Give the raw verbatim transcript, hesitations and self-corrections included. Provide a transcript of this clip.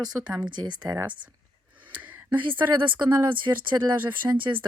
Prostu tam, gdzie jest teraz. No, historia doskonale odzwierciedla, że wszędzie jest